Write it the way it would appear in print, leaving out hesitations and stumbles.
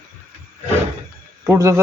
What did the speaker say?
Burada da